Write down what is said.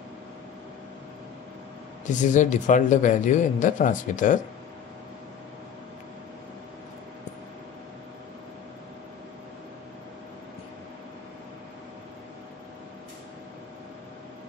This is a default value in the transmitter.